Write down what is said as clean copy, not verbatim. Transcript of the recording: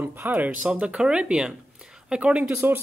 Pirates of the Caribbean. According to sources,